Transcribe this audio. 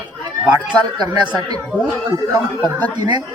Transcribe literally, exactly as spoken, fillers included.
वाटचाल करण्यासाठी खूप उत्तम पद्धतीने.